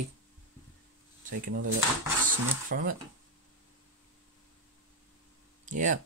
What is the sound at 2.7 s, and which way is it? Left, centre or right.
Speech, right.